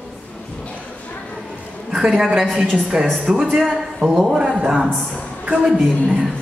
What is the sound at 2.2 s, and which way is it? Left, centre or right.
A woman's voice, centre.